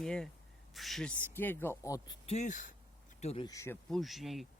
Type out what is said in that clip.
Wszystkiego od tych, których się później